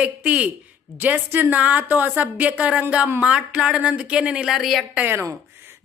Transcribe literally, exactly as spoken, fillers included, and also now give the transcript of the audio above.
వ్యక్తి జస్ట్ నాతో అసభ్యకరంగా మాట్లాడనందుకే నేను ఇలా రియాక్ట్ అయ్యాను.